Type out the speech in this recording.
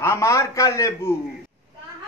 हमार का लेबू?